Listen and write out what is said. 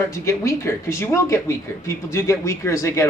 To get weaker, because you will get weaker. People do get weaker as they get